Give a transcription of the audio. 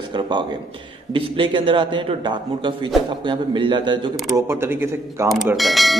कर पाओगे। डिस्प्ले के अंदर आते हैं तो डार्क मोड का फीचर्स आपको यहाँ पे मिल जाता है जो कि प्रॉपर तरीके से काम करता है।